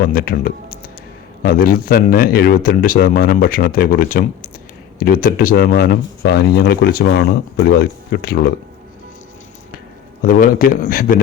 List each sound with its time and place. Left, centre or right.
0.0 s speech: left
10.2 s speech: left